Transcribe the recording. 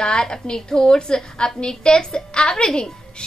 अपनी थॉट्स, अपनी tips, everything.